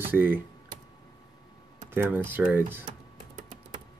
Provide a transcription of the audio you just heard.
Demonstrates.